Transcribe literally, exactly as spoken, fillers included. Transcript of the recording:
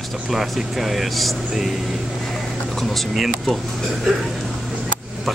Esta plática es de conocimiento.